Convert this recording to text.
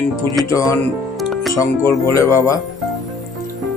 পূজিত হন শঙ্কর ভোলে বাবা।